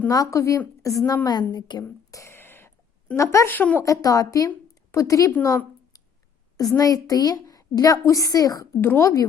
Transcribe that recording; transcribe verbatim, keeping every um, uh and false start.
Однакові знаменники. На першому етапі потрібно знайти для усіх дробів.